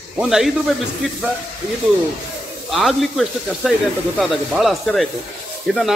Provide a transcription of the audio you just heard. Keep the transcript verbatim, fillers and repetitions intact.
ಒಂದು ಐದು ರೂಪಾಯಿ ಬಿಸ್ಕಿಟ್ ಇದು ಆಗ್ಲಿಕ್ಕೂ ಎಷ್ಟು ಕಷ್ಟ ಇದೆ ಅಂತ ಗೊತ್ತಾದಾಗ ಭಾಳ ಆಶ್ಚರ್ಯ ಆಯಿತು. ಇದನ್ನು.